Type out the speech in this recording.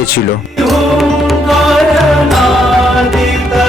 ছিল।